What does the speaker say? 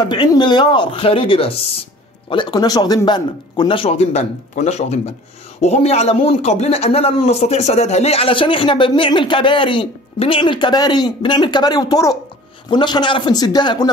70 مليار خارجي بس. كناش واخدين بالنا، كناش واخدين بالنا، كناش واخدين بالنا. وهم يعلمون قبلنا اننا لن نستطيع سدادها. ليه؟ علشان إحنا بنعمل كباري، بنعمل كباري، بنعمل كباري وطرق كناش هنعرف نسدها، كنا.